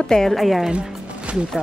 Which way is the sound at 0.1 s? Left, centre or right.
Centre.